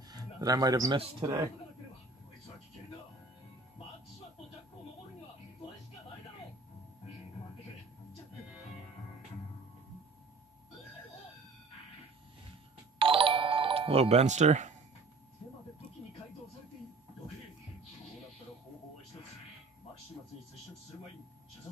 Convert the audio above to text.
That I might have missed today. Hello, Benster.